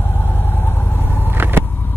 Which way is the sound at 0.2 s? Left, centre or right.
Left.